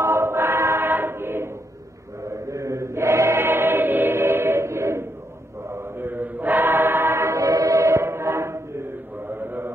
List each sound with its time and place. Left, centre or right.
0.0 s choir: right
2.2 s chant: right
5.7 s choir: right